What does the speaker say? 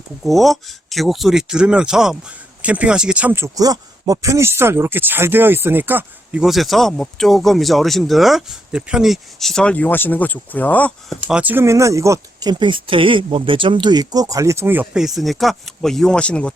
보고 계곡 소리 들으면서 캠핑하시기 참 좋고요. 뭐 편의시설 이렇게 잘 되어 있으니까 이곳에서 뭐 조금 이제 어르신들 편의시설 이용하시는 거 좋고요. 지금 있는 이곳 캠핑스테이 뭐 매점도 있고 관리통이 옆에 있으니까 뭐 이용하시는 것도.